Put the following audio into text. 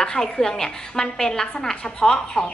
ระคายเคืองเนี่ยมันเป็นลักษณะเฉพาะของ